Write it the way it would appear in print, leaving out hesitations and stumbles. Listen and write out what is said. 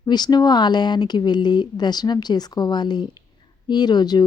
విష్ణువు ఆలయానికి వెళ్ళి దర్శనం చేసుకోవాలి. ఈరోజు.